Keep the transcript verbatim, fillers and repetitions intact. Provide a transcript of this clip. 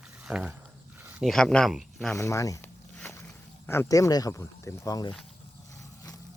อ่า นี่ครับน้ำน้ำมันมานี่ น้ำเต็มเลยครับผมเต็มคลองเลย